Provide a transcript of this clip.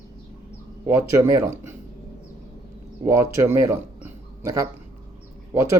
Watermelon, watermelon นะครับ water.